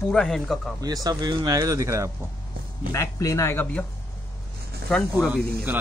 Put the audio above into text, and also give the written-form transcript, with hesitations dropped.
पूरा हैंड का काम। ये सब वीविंग में आएगा जो दिख रहा है आपको। बैक प्लेन आएगा भैया, फ्रंट पूरा वीविंग है।